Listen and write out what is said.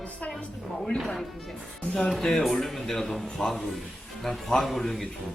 스타일링 하실 때도 막 올리고 다니고 그러세요? 혼자 할 때 올리면 내가 너무 과하게 올려. 난 과하게 올리는 게 좋아.